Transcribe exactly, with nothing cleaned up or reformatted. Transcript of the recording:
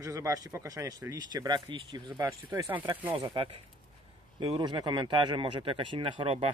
Zobaczcie, pokaż jeszcze liście, brak liści, zobaczcie, to jest antraknoza, tak? Były różne komentarze, może to jakaś inna choroba.